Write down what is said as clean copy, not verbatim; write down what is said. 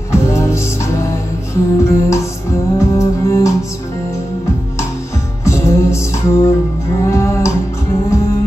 I was back in this love is pain, just for a while to clear.